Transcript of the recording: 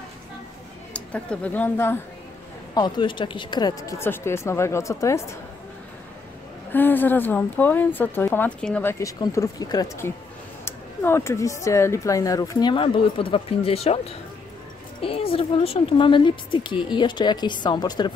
Tak to wygląda. O, tu jeszcze jakieś kredki. Coś tu jest nowego. Co to jest? Zaraz Wam powiem, co to jest. Pomadki i nowe jakieś konturówki, kredki. No oczywiście lip linerów nie ma. Były po 2,50. I z Revolution tu mamy lipsticki i jeszcze jakieś są po 4.